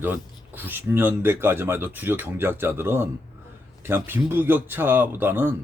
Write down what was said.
90년대까지만 해도 주요 경제학자들은 그냥 빈부격차보다는